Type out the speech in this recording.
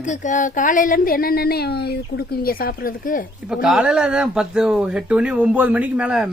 காலையிலேருந்து என்னென்ன இது கொடுக்குவீங்க சாப்பிட்றதுக்கு? இப்போ காலையில தான் 10, 8 மணி 9 மணிக்கு மேலே.